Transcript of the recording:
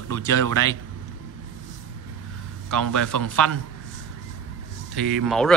Đồ chơi vào đây. Còn về phần phanh thì mẫu.